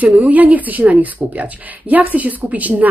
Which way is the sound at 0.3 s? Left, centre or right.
Right.